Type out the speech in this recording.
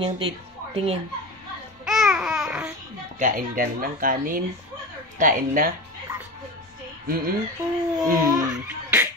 Yung tingin. Kain ka na ng kanin. Kain na. Mm.